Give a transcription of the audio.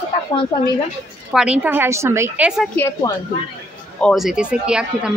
Tá quanto, amiga? R$ 40 também. Esse aqui é quanto? Ó, gente, esse aqui também.